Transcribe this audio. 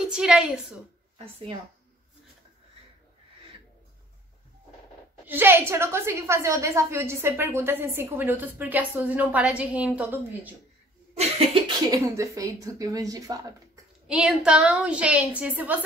Tira isso. Assim, ó. Gente, eu não consegui fazer o desafio de 100 perguntas em 5 minutos porque a Suzy não para de rir em todo o vídeo. Que é um defeito que vem de fábrica. Então, gente, se você